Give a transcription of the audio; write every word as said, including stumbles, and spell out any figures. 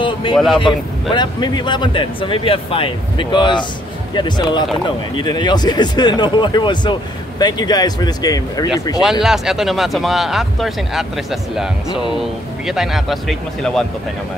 Maybe Wala bang- wala, maybe wala bang ten. So maybe a five because yeah, there's still a lot to know, and you didn't. You also guys didn't know who I was. So thank you guys for this game. I really Yes. One appreciate it. last, eto naman sa mga actors and actresses lang. So, bigyan tayo ng actress, rate mo sila one to ten naman.